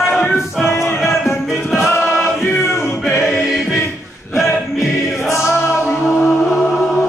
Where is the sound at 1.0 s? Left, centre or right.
Centre.